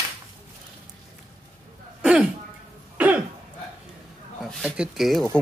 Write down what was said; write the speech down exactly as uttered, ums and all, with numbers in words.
Cách thiết kế của khung.